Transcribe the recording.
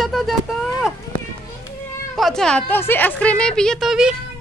Jatuh, jatuh. Kok jatuh sih es krimnya piye to, Wi?